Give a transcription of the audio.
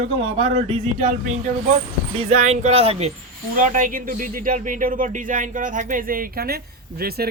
এরকম overall digital প্রিন্টের উপর ডিজাইন করা থাকবে, পুরোটাই কিন্তু ডিজিটাল প্রিন্টের উপর ডিজাইন করা থাকবে। এই যে এইখানে ড্রেসের।